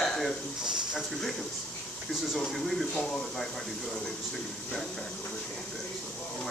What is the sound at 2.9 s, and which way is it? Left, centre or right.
Speech, centre.